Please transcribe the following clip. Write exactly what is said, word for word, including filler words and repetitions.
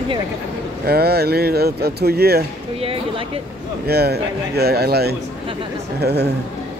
Here. Uh, I live uh, uh, two year. Two year, you like it? Yeah, yeah, I like.